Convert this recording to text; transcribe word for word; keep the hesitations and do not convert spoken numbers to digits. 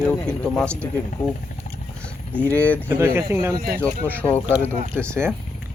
কেউ কিন্তু মাছটিকে খুব ধীরে ধীরে যত্ন সহকারে ধরতেছে।